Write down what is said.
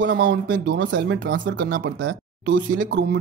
Amount में दोनों cell में ट्रांसफर करना पड़ता है, तो इसीलिए।